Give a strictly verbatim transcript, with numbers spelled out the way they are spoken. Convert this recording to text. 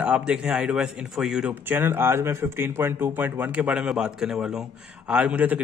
आप देख रहे हैं iDevice info YouTube channel. आज मैं fifteen point two point one के बारे में बात करने वाला हूँ। आज मुझे।